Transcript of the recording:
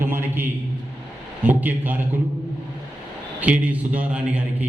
కార్యక్రమానికి ముఖ్య కారకులు కేడి సుధారాణి గారికి.